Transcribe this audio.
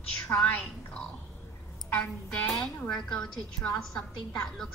Triangle. And then we're going to draw something that looks